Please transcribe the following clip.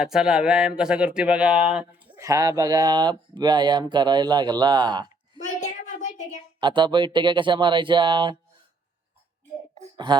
चला, व्यायाम कसा करतोय बघा. हा बघा, व्यायाम करायला लागला. आता बैठक्या कशा मारायच्या? हा.